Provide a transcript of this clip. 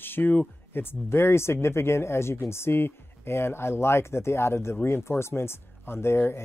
Shoe. It's very significant, as you can see, and I like that they added the reinforcements on there.